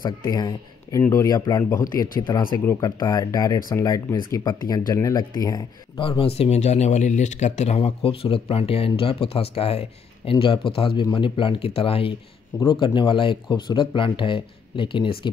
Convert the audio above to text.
सकते हैं। इंडोर यह प्लांट बहुत ही अच्छी तरह से ग्रो करता है। डायरेक्ट सनलाइट में इसकी पत्तियां जलने लगती हैं। डॉर्मेंसी में जाने वाली लिस्ट का 13वां खूबसूरत प्लांट यह एंजॉय पोथास का है। एंजॉय पोथास भी मनी प्लांट की तरह ही ग्रो करने वाला एक खूबसूरत प्लांट है, लेकिन इसकी